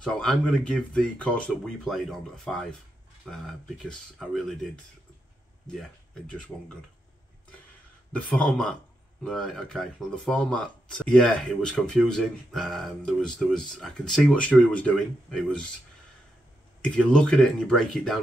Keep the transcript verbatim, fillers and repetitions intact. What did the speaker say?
So I'm gonna give the course that we played on a five, uh, because I really did, yeah, it just wasn't good. The format, right, okay. Well, the format, yeah, it was confusing. Um, there was, there was, I could see what Stewie was doing. It was, if you look at it and you break it down,